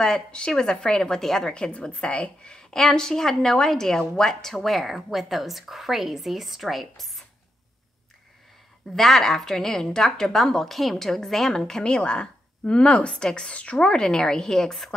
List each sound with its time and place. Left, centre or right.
0.0 s a woman's voice: centre
1.5 s a woman's voice: left; by 7.2 s centre
8.9 s a woman's voice: centre